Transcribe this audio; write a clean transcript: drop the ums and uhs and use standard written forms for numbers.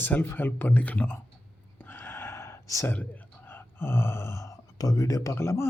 Self help பண்ணிக்கணும். சரி, இப்போ வீடியோ பார்க்கலாமா?